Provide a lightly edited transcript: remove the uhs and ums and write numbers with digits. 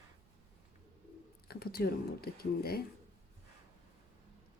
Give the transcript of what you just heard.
Kapatıyorum buradakini de.